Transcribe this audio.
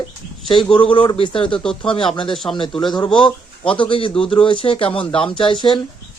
সেই গরুগুলোর বিস্তারিত তথ্য আমি আপনাদের সামনে তুলে ধরবো। কত কেজি দুধ রয়েছে, কেমন দাম চাইছেন।